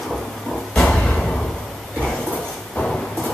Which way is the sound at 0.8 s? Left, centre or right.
Centre.